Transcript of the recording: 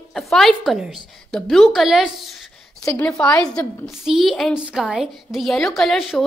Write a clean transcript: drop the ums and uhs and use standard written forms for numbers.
Five colors. The blue color signifies the sea and sky. The yellow color shows